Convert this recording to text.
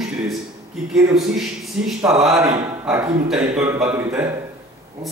Que queiram se instalarem aqui no território de Baturité? Com